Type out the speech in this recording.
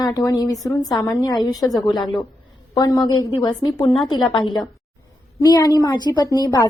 आठवणी विसरून सामान्य आयुष्य जगू लागलो. पण मग एक दिवस मी पुन्हा तिला पाहिलं. मी आणि माझी पत्नी.